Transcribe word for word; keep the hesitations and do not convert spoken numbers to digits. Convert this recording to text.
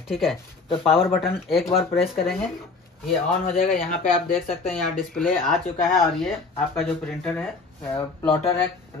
ठीक है। तो पावर बटन एक बार प्रेस करेंगे, ये ऑन हो जाएगा। यहाँ पे आप देख सकते हैं यहाँ डिस्प्ले आ चुका है और ये आपका जो प्रिंटर है, प्लॉटर है।